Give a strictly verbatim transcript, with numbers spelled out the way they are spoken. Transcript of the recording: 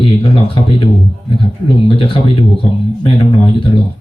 เองก็ลองเข้าไปดูนะครับลุงก็จะเข้าไปดูของแม่น้องน้อยอยู่ตลอด